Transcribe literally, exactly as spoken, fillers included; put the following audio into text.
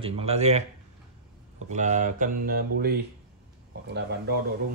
Chỉnh bằng laser hoặc là cân buli hoặc là bàn đo độ rung.